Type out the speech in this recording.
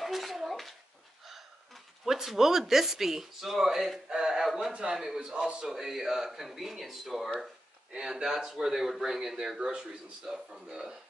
What would this be? So at one time it was also a convenience store, and that's where they would bring in their groceries and stuff from the.